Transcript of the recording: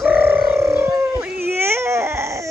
Yeah.